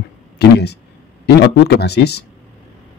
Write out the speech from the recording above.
Gini guys, ini output ke basis.